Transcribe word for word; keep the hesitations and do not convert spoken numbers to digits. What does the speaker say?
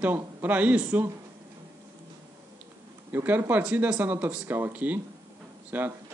Então, para isso, eu quero partir dessa nota fiscal aqui, certo?